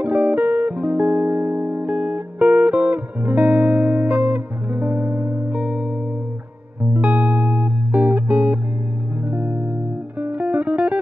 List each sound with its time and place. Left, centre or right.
0.0 s music: right
7.0 s music: right